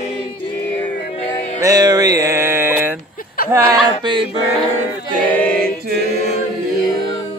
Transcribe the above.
Dear Marianne, happy birthday to you.